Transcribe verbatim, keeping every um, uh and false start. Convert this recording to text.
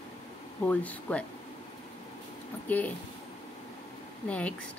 Whole square. Okay, next.